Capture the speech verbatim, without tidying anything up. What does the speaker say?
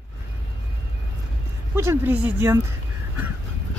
Путин президент.